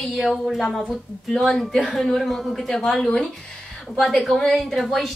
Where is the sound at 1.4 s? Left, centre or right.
Centre.